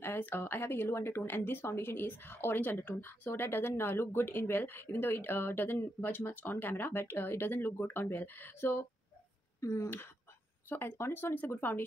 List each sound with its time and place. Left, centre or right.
0.0 s speech: left
9.6 s speech: left
9.8 s speech: left